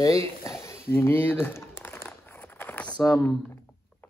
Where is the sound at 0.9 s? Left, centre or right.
Left.